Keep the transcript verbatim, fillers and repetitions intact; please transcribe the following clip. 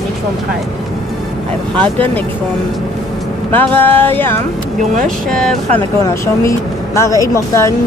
Niks van begrijpt. Hij begrijpt er niks van. Maar uh, ja, jongens, uh, we gaan naar Kona Sami. Maar uh, ik mag daar